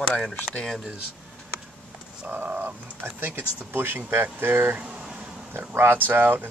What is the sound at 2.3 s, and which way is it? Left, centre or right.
Speech, right.